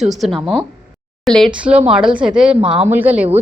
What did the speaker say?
చూస్తున్నాము. ప్లేట్స్లో మోడల్స్ అయితే మామూలుగా లేవు.